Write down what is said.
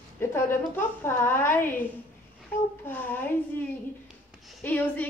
Ele tá olhando o papai. É o pai, Zig. E o Zig.